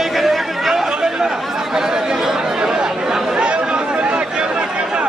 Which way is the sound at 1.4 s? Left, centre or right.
Centre.